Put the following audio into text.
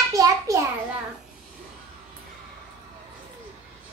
扁扁了。